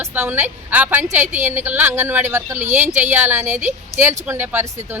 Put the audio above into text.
వస్తూ ఉన్నాయి. ఆ పంచాయతీ ఎన్నికల్లో అంగన్వాడీ వర్కర్లు ఏం చెయ్యాలనేది తేల్చుకునే పరిస్థితి.